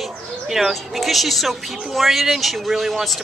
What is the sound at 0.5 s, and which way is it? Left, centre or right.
Speech, centre.